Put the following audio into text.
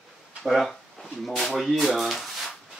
Voilà, il m'a envoyé un.